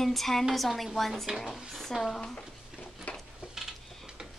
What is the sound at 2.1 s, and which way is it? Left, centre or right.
Speech, left.